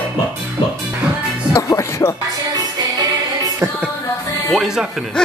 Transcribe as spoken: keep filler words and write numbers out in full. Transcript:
Oh my god. What is happening?